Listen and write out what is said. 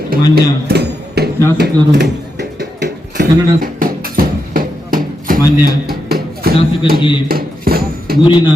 ಮಾನ್ಯ ಶಾಸಕರು ಕನ್ನಡ ಮಾನ್ಯ ಶಾಸಕರಿಗೆ ಊರಿನ.